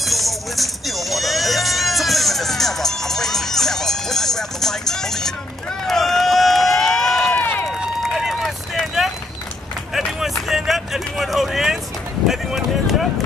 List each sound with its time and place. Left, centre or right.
0.0 s music: centre
5.9 s run: centre
7.3 s run: left
8.0 s run: centre
9.9 s a sound: centre